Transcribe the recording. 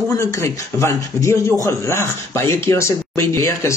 Koninkryk, want deur jou gelag, baie keer as ek by die werk is,